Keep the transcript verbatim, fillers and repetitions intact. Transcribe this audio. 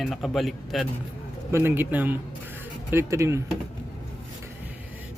Nakabaliktad. Bandang gitna mo. Baliktarin mo.